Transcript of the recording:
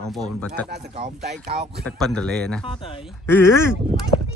បងប្អូនបើទឹក ដាក់សកមតៃកោក ទឹកប៉ិនទលេណា ថតហើយ អី។